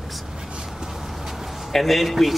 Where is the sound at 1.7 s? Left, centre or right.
Centre.